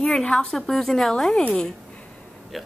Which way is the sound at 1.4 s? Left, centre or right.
Centre.